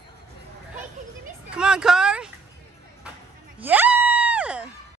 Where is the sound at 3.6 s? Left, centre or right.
Centre.